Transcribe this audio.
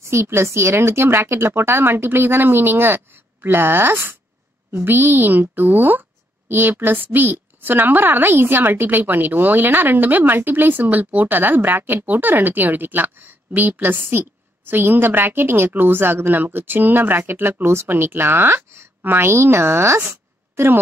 C plus A ரெண்டுத்தையும் ப்ராக்கெட்ல போட்டால் multiply தானே meaning. Plus B into A plus B. So நம்பராக இருந்தால் ஈஸியாக மல்டிப்ளை பண்ணிடுவோம். இல்லைனா ரெண்டுமே மல்டிப்ளை சிம்பிள் போட்டு, அதாவது ப்ராக்கெட் போட்டு ரெண்டுத்தையும் எழுதிக்கலாம். B plus C. So இந்த ப்ராக்கெட் இங்கே க்ளோஸ் ஆகுது நமக்கு, சின்ன ப்ராக்கெட்டில் க்ளோஸ் பண்ணிக்கலாம். மைனஸ் திரும்ப.